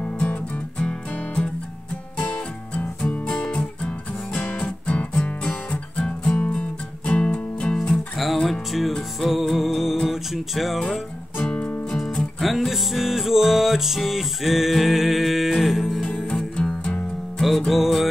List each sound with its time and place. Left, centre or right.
0.0 s music: left
2.7 s music: left
7.8 s music: centre
11.4 s music: left
12.0 s music: centre
16.5 s music: left
17.4 s music: centre